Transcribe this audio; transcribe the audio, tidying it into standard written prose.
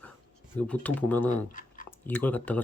이거 보통 보면은 이걸 갖다가.